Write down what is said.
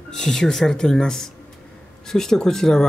刺繍されています。そしてこちらは。